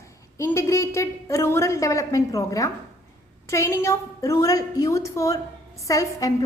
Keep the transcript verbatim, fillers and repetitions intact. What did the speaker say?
Integrated Rural Development Programme, Training of Rural Youth for Self Employment.